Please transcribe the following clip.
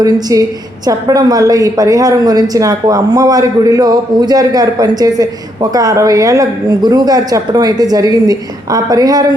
గురించి చెప్పడం వల్ల ఈ పరిహారం గురించి నాకు అమ్మవారి గుడిలో పూజారి గారు పనిచేసే ఒక 60 ఏళ్ల గురువు గారు చెప్పడం అయితే జరిగింది. ఆ పరిహారం.